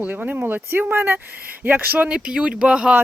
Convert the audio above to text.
Вони молодці в мене, якщо не п'ють багато.